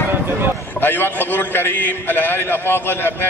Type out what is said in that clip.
أيها الحضور الكريم، الأهالي الأفاضل، أبناء.